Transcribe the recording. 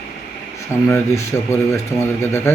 সামনের দৃশ্য পরিবেশ তোমাদেরকে দেখাই।